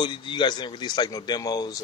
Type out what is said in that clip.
You guys didn't release like no demos.